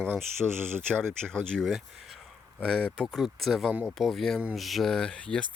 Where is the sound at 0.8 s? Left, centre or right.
Centre.